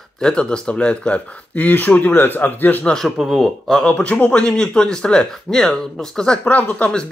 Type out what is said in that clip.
Это доставляет кайф. И еще удивляются, а где же наше ПВО? А почему по ним никто не стреляет? Не, сказать правду, там.